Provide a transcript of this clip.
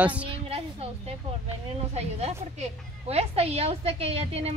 También gracias a usted por venirnos a ayudar, porque cuesta, y ya usted que ya tiene